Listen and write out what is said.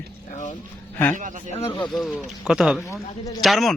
হ্যাঁ, কত হবে? 4 মণ।